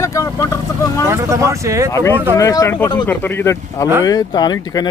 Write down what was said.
कॉन्ट्रॅक्टरचा माणूस आहे, तो आम्ही जुन्या स्टँड पासून खरं तर इथं आलोय, तर अनेक ठिकाणी.